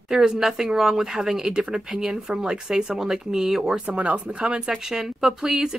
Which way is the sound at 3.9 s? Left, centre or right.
Right.